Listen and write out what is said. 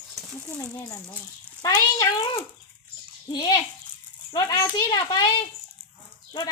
มันคือไม่แน่นั่นบ่วะไปยัง เฮีย รถอาซีแล้วไป รถ